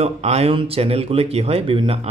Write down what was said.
Ion চ্যানেলগুলো কি হয়, বিভিন্ন।